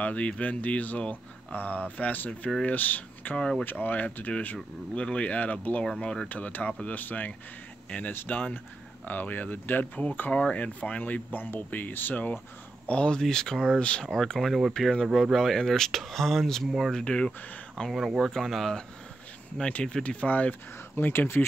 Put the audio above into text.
The Vin Diesel Fast and Furious car, which all I have to do is literally add a blower motor to the top of this thing, and it's done. We have the Deadpool car, and finally Bumblebee. So all of these cars are going to appear in the road rally, and there's tons more to do. I'm going to work on a 1955 Lincoln.